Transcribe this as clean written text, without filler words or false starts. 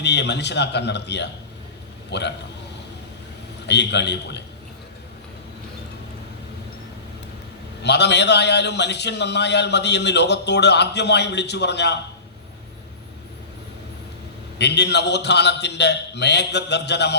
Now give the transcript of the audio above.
മനുഷ്യനാക്കാൻ നടത്തിയ പോരാട്ടം, അയ്യങ്കാളിയെ പോലെ. മതമേതായാലും മനുഷ്യൻ നന്നായാൽ മതി എന്ന് ലോകത്തോട് ആദ്യമായി വിളിച്ചു പറഞ്ഞ ഇന്ത്യൻ നവോത്ഥാനത്തിന്റെ മേഘഗർജന.